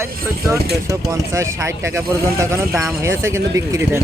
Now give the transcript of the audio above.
1450-60 টাকা পর্যন্ত এখনো দাম হয়েছে, কিন্তু বিক্রি দেন।